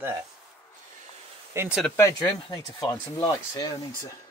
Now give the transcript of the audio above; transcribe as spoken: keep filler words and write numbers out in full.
There. Into the bedroom. I need to find some lights here. I need to